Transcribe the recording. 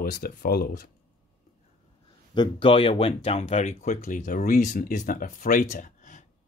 That followed. The Goya went down very quickly. The reason is that a freighter.